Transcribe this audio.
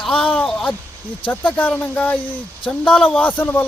ఈ చెత్త కారణంగా ఈ చండాల వాసన వల్ల.